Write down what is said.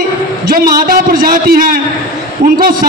जो मादा प्रजाति हैं उनको।